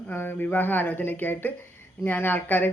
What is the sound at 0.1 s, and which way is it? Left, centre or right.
A man's voice, left.